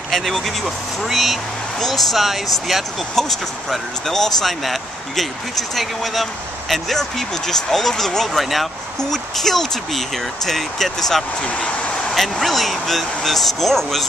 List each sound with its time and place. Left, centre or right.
0.1 s speech: centre
3.2 s speech: centre
11.4 s speech: left
12.1 s speech: centre